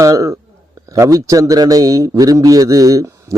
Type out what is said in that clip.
ரவிச்சந்திரனை விரும்பியது.